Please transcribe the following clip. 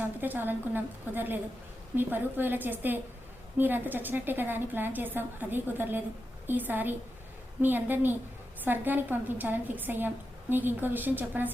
చంపితే చాలనుకున్నాం, కుదరలేదు. మీ పరువు పోయేలా చేస్తే మీరంతా చచ్చినట్టే కదా అని ప్లాన్ చేశాం, అదే కుదరలేదు. ఈసారి మీ అందరినీ స్వర్గానికి పంపించాలని ఫిక్స్ అయ్యాం. నీకు ఇంకో విషయం చెప్పనా?